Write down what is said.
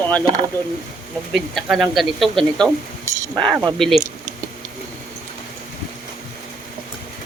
Kung ano mo doon, magbenta ka ng ganito, ganito. Ba, mabili.